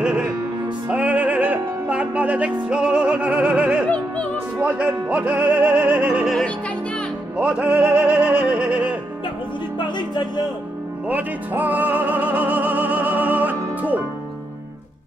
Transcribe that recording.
C'est ma malédiction. Soyez maudits. En italien. Maudits. On vous dit de parler italien. Mauditato.